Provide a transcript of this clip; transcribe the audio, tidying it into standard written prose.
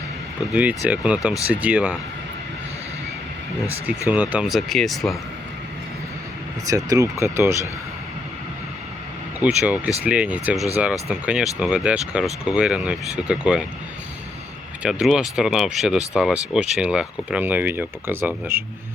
Подивіться, як вона там сиділа. Наскільки вона там закисла. І ця трубка теж. Куча окислень. Це вже зараз там, звісно, ведешка розковиряна і все таке. Хоча друга сторона взагалі досталась очень легко, прямо на відео показав даже.